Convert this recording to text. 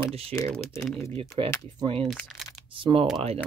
To share with any of your crafty friends, small item.